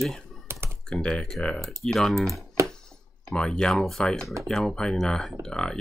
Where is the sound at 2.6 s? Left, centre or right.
Right.